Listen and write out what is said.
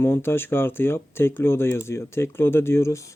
Montaj kartı yap. Tekli oda yazıyor. Tekli oda diyoruz.